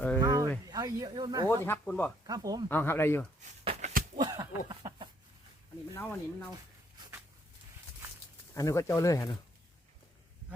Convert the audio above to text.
เอาเยอะๆมา โอ้สิครับคุณบ่ ครับผม เอาครับได้อยู่ อันนี้มันเน่าอันนี้มันเน่า อันนี้ก็เจ้าเลยฮะเนาะ